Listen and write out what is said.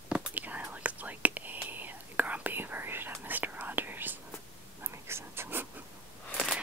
He kind of looks like a grumpy version of Mr. Rogers. That makes sense.